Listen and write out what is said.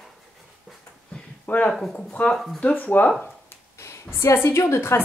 Voilà, qu'on coupera deux fois. C'est assez dur de tracer.